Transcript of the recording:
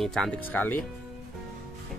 Cantik sekali.